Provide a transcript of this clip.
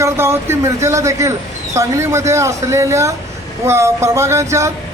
करत आहोत की मिरजेला देखील सांगलीमध्ये असलेल्या प्रभागांच्या.